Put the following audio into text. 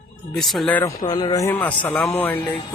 বিসমিল্লাহির রহমানির রহিম। আসসালামু আলাইকুম।